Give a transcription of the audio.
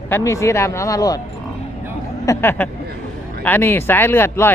คันมีสีดำเอามาโลด อันนี้สายเลือดร้อย